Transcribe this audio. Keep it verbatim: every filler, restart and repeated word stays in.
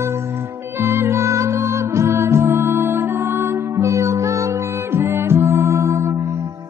Nella tua parola io camminerò.